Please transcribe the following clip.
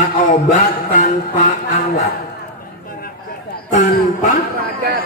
Obat, tanpa alat, tanpa.